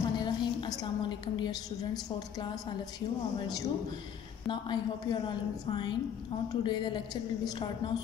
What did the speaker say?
Rahim. Assalamu alaikum dear students, fourth class, all of you, how are you? Now I hope you are all fine. Now today the lecture will be start now.